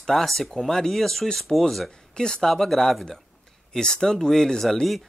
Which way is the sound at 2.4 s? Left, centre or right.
Centre.